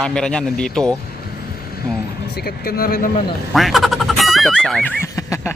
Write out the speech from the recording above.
Camera niya nandito oh. Oh. Sikat ka na rin naman ah. Sikat saan?